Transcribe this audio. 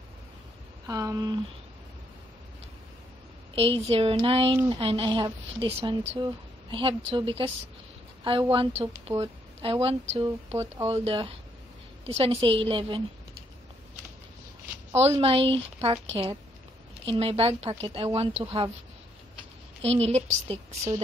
A09, and I have this one too. I have two because I want to put all the, this one is A11. All my pocket, in my bag pocket, I want to have any lipstick so